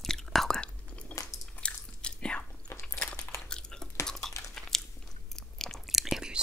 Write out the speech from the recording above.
Okay. Now, if you